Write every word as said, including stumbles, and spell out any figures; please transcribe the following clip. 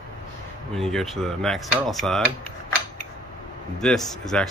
When you go to the Max Throttle side, this is actually